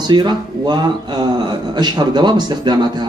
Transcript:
قصيرة وأشهر دواء واستخداماتها.